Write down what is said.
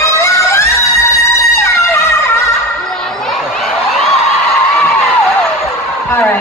All right.